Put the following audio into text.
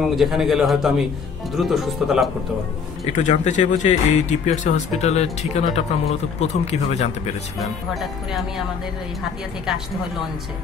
যেখানে গেলে হয়তো আমি দ্রুত সুস্থতা লাভ করতে পারবো। একটু জানতে চাইবো যে এই ডিপিআরসি হসপিটালের ঠিকানাটা আপনার মূলত প্রথম কিভাবে জানতে পেরেছিলেন? হঠাৎ করে আমি আমাদের এই হাতিয়া থেকে আসতে হয় লঞ্চে।